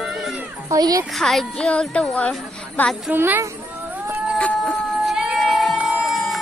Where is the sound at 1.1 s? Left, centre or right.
Centre.